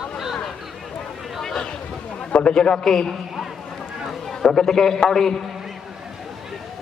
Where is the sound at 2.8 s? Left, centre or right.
Centre.